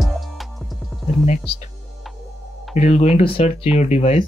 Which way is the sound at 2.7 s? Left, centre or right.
Centre.